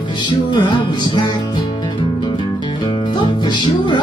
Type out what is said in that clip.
For sure I was hacked. Thought for sure.